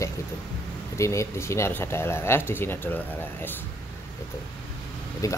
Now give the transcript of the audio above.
Kayak gitu. Jadi ini di sini harus ada LRS, di sini ada LRS gitu. Jadi nggak